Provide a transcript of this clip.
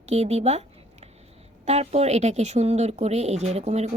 দিবা। তারপর এটাকে সুন্দর করে এই যে এরকম এরকম।